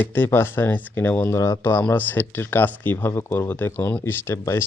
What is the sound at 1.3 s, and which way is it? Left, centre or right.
Speech, left.